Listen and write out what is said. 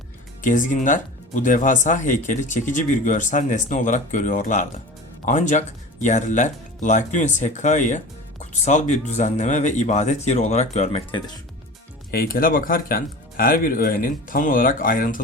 Gezginler bu devasa heykeli çekici bir görsel nesne olarak görüyorlardı. Ancak yerliler Lycaon Sekai'yi kutsal bir düzenleme ve ibadet yeri olarak görmektedir. Heykele bakarken her bir öğenin tam olarak ayrıntılı.